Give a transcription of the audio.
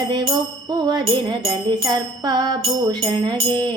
ಒಪ್ಪುವ ದಿನದಲ್ಲಿ ಸರ್ಪಭೂಷಣಗೆ.